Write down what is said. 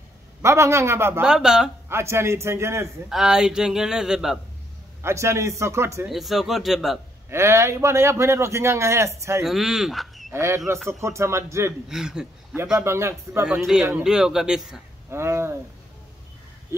Baba Ng'ang'a baba. Baba. Acha niitengeneze. Aitengeneze baba. Acha niisokote. Isokote baba. Bwana yapo inaitwa King'ang'a hairstyle. Tunasokota madredi ya baba Ng'ang'a, baba King'ang'a. Ndio, ndio kabisa.